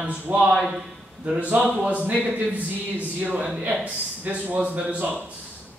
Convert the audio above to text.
Y. The result was negative z, 0, and x. This was the result.